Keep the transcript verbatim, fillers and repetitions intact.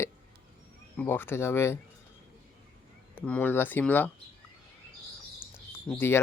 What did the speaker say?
বক্সটা যাবে মোল্লা সিমলা। দিয়ে।